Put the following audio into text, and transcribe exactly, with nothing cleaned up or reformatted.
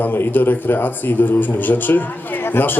I do rekreacji, i do różnych rzeczy. Nasze